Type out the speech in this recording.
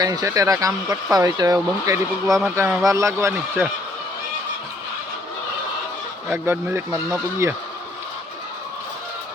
કઈ સેટેરા કામ કરતા હોય તો બંકેરી પૂગવા માટે વાર લાગવાની જ છે. 1-1.5 મિનિટમાં જ ન પૂગીએ.